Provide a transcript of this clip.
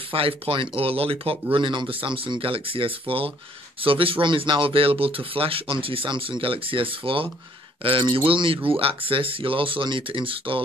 5.0 Lollipop running on the Samsung Galaxy S4. So this ROM is now available to flash onto your Samsung Galaxy S4. You will need root access. You'll also need to install